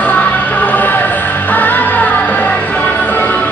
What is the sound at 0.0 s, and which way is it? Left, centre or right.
Music, left.